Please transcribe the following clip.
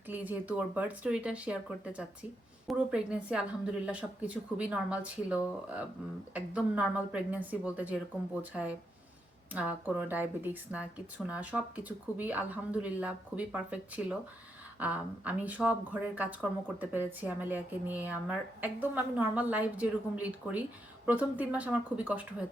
যেহেতু ওর বার্থ স্টোরিটা শেয়ার করতে চাচ্ছি। পুরো প্রেগনেন্সি আলহামদুলিল্লাহ সব কিছু খুবই নর্মাল ছিল, একদম নর্মাল প্রেগনেন্সি বলতে যেরকম বোঝায়, কোনো ডায়াবেটিক্স না, কিছু না, সব কিছু খুবই আলহামদুলিল্লাহ খুবই পারফেক্ট ছিল। আমি সব ঘরের কাজকর্ম করতে পেরেছি অ্যামেলিয়াকে নিয়ে। আমার একদম আমি নর্মাল লাইফ যেরকম লিড করি। প্রথম 3 মাস আমার খুবই কষ্ট হয়েছে।